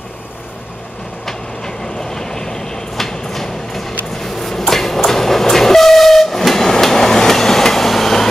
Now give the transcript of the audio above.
(no speech)